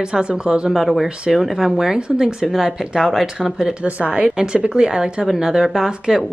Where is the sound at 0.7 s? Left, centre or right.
Centre.